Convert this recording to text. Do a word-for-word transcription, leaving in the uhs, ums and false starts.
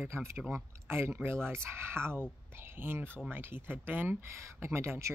Comfortable. I didn't realize how painful my teeth had been. Like my denture.